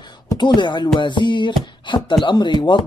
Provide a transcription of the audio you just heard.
وطلع الوزير حتى الأمر يوضح.